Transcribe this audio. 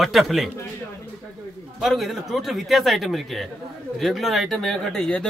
Butterfly பாருங்க. இதுல total வித்தியாச ஐட்டம் இருக்கு. ரெகுலர் ஐட்டம் என்கிட்ட எது.